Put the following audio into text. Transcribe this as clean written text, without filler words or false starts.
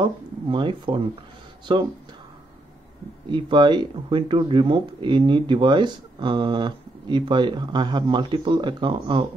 My phone. So if I want to remove any device, if I have multiple account.